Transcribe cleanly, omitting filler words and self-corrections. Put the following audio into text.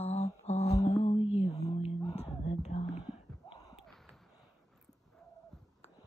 I'll follow you into the dark.